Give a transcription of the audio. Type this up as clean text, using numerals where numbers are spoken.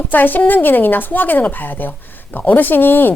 노숙자의 씹는 기능이나 소화 기능을 봐야 돼요. 그러니까 어르신이.